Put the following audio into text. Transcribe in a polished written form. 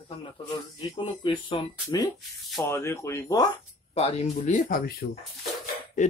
মেথডৰ যিকোনো কুৱেশ্যন আমি সহজে কৰিব পাৰিম বুলি ভাবিছো।